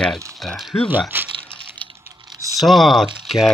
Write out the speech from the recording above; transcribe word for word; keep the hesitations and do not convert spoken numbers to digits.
Käyttää. Hyvä. Saat.